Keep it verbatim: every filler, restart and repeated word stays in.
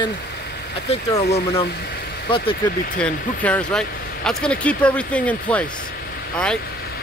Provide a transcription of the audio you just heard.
I think they're aluminum, but they could be tin. Who cares, right? That's gonna keep everything in place, all right?